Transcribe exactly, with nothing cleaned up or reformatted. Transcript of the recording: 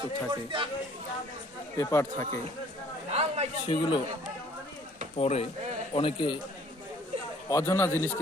থাকে, পেপার থাকে, সেগুলো পরে অনেকে অজানা জিনিসকে।